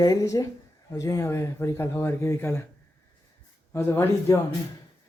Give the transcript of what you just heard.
આવેલી છે. હવે જોઈએ હવે ફરી કાલ સવારે કેવી કાલે. હવે તો વાડી જ જવાનું.